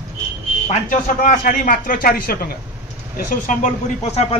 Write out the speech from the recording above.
500 ଟଙ୍କା ଶାଢ଼ୀ ମାତ୍ର 400 ଟଙ୍କା। ଏସବୁ ସମ୍ବଲପୁରୀ ପଶାପାଲି।